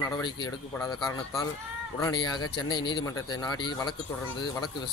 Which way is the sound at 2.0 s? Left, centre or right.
Centre.